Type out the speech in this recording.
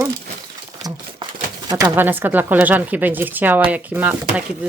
A tam Waneska dla koleżanki będzie chciała, jaki ma taki.